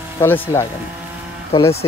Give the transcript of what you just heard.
తులసి లాగానే. తులసి.